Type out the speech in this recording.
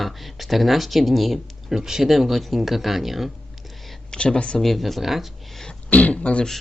14 dni lub 7 godzin grania. Trzeba sobie wybrać. Bardzo.